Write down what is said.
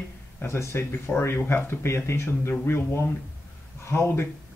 As I said before, you have to pay attention to the real one, how the